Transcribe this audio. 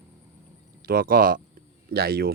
ตัวก็ใหญ่อยู่